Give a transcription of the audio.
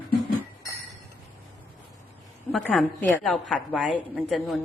มะขามเปียกเราผัดไว้มันจะนวล